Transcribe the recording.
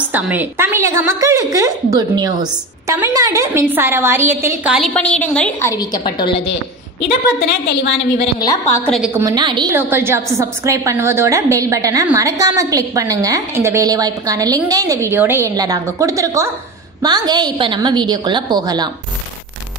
தமிழ். தமிழக மக்களுக்கு good news. Tamil Nadu மின்சார வாரியத்தில் காலி பணியிடங்கள் அறிவிக்கப்பட்டுள்ளது. இதை பத்தின தெளிவான விவரங்களை பார்க்கறதுக்கு முன்னாடி local jobs subscribe பண்ணுவதோட bell பட்டனை மறக்காம கிளிக் பண்ணுங்க. இந்த வேலை வாய்ப்புக்கான லிங்கை இந்த வீடியோட எண்ணில் நாங்கள் கொடுத்துருக்கோம். வாங்க இப்ப நம்ம வீடியோக்குள்ள போகலாம்.